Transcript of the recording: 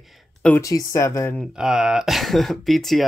OT7 BTS